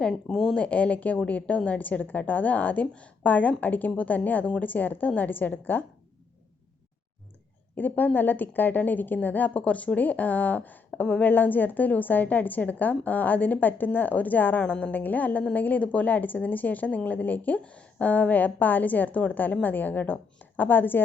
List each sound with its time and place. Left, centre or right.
0.0 s speech: centre
0.5 s a woman's voice: left
7.8 s a woman's voice: left